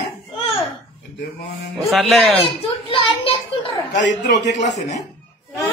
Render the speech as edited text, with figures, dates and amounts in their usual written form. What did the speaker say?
సర్లే. దుడ్లు అన్ని వేసుకుంటారు. కాదు, ఇద్దరు ఒకే క్లాసేనే?